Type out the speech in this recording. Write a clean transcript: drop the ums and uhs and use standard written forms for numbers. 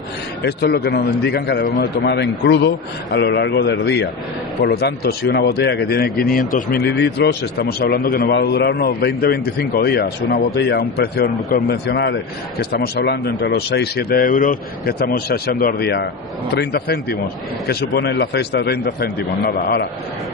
Esto es lo que nos indican que debemos de tomar en crudo a lo largo del día. Por lo tanto, si una botella que tiene 500 mililitros, estamos hablando que nos va a durar unos 20-25 días. Una botella a un precio convencional, que estamos hablando entre los 6 y 7 euros, que estamos echando al día. 30 céntimos. ¿Qué supone en la cesta 30 céntimos? Nada. Ahora,